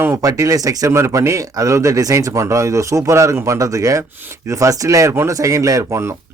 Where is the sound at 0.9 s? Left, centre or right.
Right.